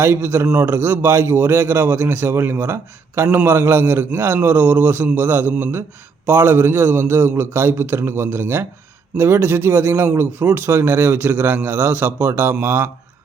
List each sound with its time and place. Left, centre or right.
0.0 s a man's voice: right